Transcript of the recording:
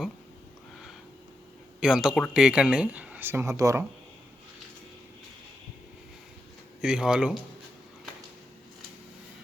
ఇదంతా కూడా టేక్ అండి, సింహద్వారం. ఇది హాలు.